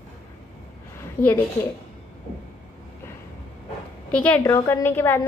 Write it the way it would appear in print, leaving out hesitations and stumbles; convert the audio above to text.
ये देखिए, ठीक है। ड्रॉ करने के बाद।